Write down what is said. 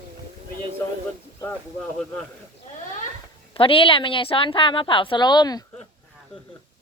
แม่ใหญ่ซ้อนเพิ่นพาผู้บ่าวเพิ่นมา พอดีแหละแม่ใหญ่ซ้อนผ้ามาเผาสโลม